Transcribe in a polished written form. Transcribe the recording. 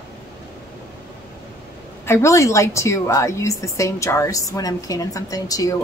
I really like to use the same jars when I'm canning something too.